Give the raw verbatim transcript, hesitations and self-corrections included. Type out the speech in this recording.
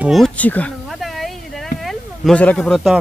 Puchica. ¿No será que por estaba?